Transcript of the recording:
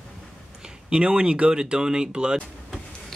You know when you go to donate blood?